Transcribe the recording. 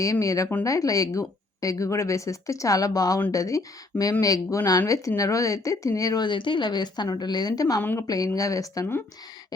ఏం ఏరకుండా ఇట్లా ఎగ్గు కూడా వేసేస్తే చాలా బాగుంటుంది. మేము egg non veg తిన్న రోజైతే తినే రోజైతే ఇలా వేస్తాను, లేదంటే మామూలుగా ప్లెయిన్గా వేస్తాను.